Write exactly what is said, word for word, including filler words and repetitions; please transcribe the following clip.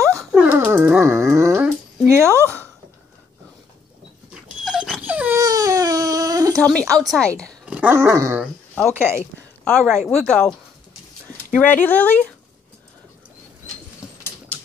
Yeah? Tell me outside. Okay. All right, we'll go. You ready, Lily?